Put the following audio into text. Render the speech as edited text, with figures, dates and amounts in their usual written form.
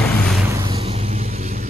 (no speech)